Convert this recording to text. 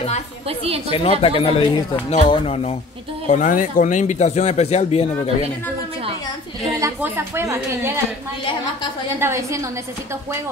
Pues sí, entonces se nota que no le dijiste. No, no, no. Con una invitación especial viene porque viene. Entonces la cosa fue que llega y le hace más caso. Ella andaba diciendo, necesito juego.